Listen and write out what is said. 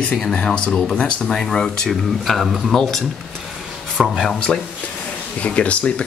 Anything in the house at all, but that's the main road to Moulton from Helmsley. You can get a sleeper